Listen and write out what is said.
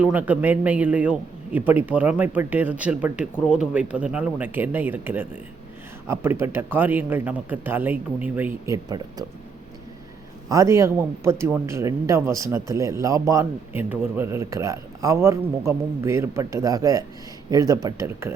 உனக்கு மேன்மை இல்லையோ? இப்படி பொறாமைப்பட்டு எரிச்சல் பட்டு குரோதம் வைப்பதனால் உனக்கு என்ன இருக்கிறது? அப்படிப்பட்ட காரியங்கள் நமக்கு தலை குனிவை ஏற்படுத்தும். ஆதியாகமம் 31:2 வசனத்தில் லாபான் என்று ஒருவர் இருக்கிறார். அவர் முகமும் வேறுபட்டதாக எழுதப்பட்டிருக்கிறது.